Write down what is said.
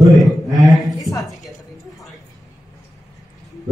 And इस हाथ से किया था बेटू, हाँ।